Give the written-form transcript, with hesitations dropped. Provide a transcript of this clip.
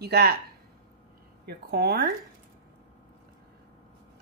You got your corn.